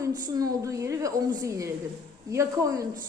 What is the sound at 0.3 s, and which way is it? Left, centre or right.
A woman's voice, centre.